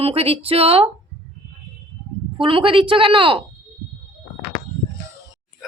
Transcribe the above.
মুখে দিচ্ছ? ফুল মুখে দিচ্ছ কেন?